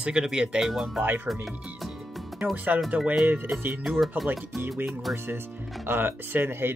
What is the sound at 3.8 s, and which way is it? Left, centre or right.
Speech, centre.